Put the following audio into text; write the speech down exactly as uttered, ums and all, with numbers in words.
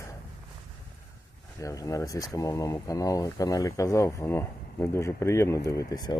Я вже на російськомовному каналі, каналі казав, воно не дуже приємно дивитися.